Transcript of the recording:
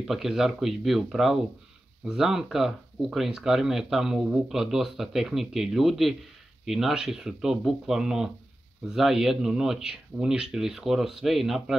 Ipak je Zarković bio u pravu. Zamka, ukrajinska armija je tamo uvukla dosta tehnike i ljudi i naši su to bukvalno za jednu noć uništili skoro sve i napravili.